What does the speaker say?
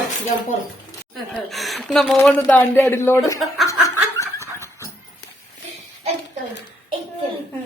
ನಮ್ಮ ಅವ್ವನು ದಾಂಡಿ ಆಡಿಲ್ಲ ನೋಡ್ರಿ.